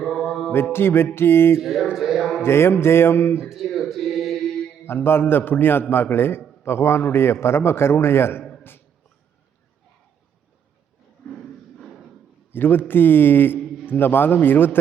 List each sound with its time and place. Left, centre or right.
0.0 s mantra: centre
0.5 s a man's voice: left
1.5 s a sound: centre
2.4 s a man's voice: left
3.5 s a sound: centre
4.8 s a man's voice: left
12.5 s a man's voice: left